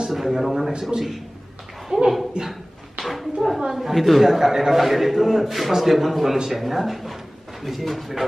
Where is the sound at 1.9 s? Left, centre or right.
Centre.